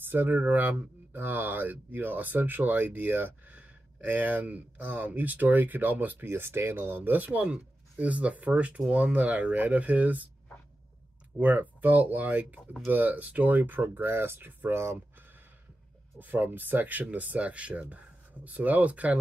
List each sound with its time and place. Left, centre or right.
0.0 s speech: right
11.3 s speech: right
16.2 s speech: right